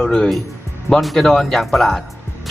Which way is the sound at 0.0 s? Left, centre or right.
Centre.